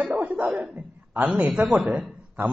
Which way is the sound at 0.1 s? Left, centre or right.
Right.